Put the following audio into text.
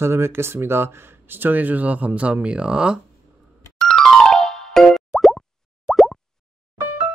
찾아뵙겠습니다. 시청해주셔서 감사합니다.